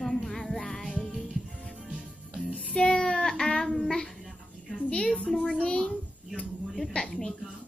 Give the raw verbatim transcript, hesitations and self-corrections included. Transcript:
For my life. So, um, this morning, don't touch me.